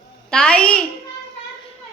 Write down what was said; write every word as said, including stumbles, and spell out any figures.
ताई.